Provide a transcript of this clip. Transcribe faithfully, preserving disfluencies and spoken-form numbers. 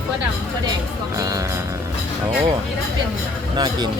ถั่วดำถั่วแดงสตรอเบอ อ่า รี่ โอ้ เป็น น่ากิน